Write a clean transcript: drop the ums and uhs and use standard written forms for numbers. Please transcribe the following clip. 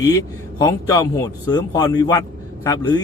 ของจอมโหดเสริมพรวิวัฒน์ครับหรือ